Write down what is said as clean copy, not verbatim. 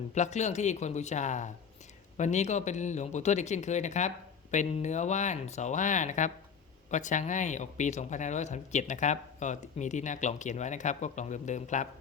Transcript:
พระเครื่องที่ควรบูชา วันนี้ก็เป็นหลวงปู่ทวดอีกเช่นเคยนะครับ เป็นเนื้อว่านเสาห้านะครับ วัดช้างให้ออกปี 2537 นะครับ ก็มีที่หน้ากล่องเขียนไว้นะครับ ก็กล่องเดิมๆครับ